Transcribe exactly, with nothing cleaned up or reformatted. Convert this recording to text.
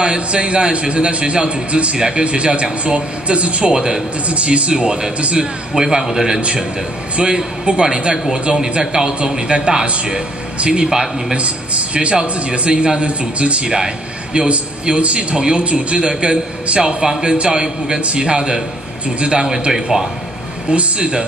身心障碍学生在学校组织起来，跟学校讲说这是错的，这是歧视我的，这是违反我的人权的。所以不管你在国中、你在高中、你在大学，请你把你们学校自己的身心障碍组织起来，有有系统、有组织的跟校方、跟教育部、跟其他的组织单位对话。不是的。